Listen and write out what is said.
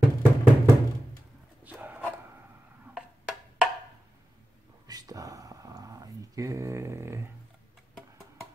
자, 봅시다. 이게.